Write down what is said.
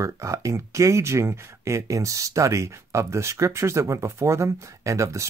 Engaging in study of the scriptures that went before them and of the